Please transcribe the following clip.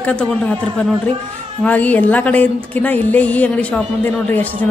ತೊಗೊಂಡ್ರೆ 10 ರೂಪಾಯಿ ನೋಡ್ರಿ. ಹಾಗಾಗಿ ಎಲ್ಲ ಕಡೆಕಿನ್ನ ಇಲ್ಲೇ ಈ ಅಂಗಡಿ ಶಾಪ್ ಮುಂದೆ ನೋಡ್ರಿ ಎಷ್ಟು ಜನ.